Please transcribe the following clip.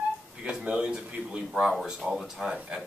Because millions of people eat bratwurst all the time, at